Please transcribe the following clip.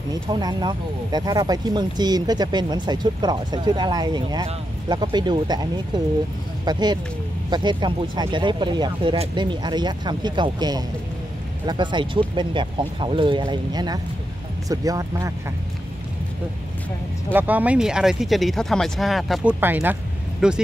นี้เท่านั้นเนาะ ถูก แต่ถ้าเราไปที่เมืองจีนก็จะเป็นเหมือนใส่ชุดเกราะใส่ชุดอะไรอย่างเงี้ย ถูกต้อง แล้วก็ไปดูแต่อันนี้คือประเทศกัมพูชาจะได้เปรียบคือได้มีอารยธรรมที่เก่าแก่ แล้วก็ใส่ชุดเป็นแบบของเขาเลยอะไรอย่างเงี้ยนะ สุดยอดมากค่ะ แล้วก็ไม่มีอะไรที่จะดีเท่าธรรมชาติถ้าพูดไปนะ ดูซิ